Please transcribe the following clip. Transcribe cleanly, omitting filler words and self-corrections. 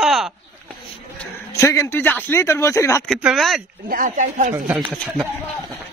সেখান তুই যে আসলি তোর বছরই ভাত খেতে পারবে আজ? না।